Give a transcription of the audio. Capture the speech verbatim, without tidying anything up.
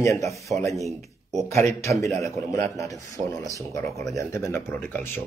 Ñanta fola ñiŋ o kari tambila le kono munat nate fono la sunkaro kono jante be na political show.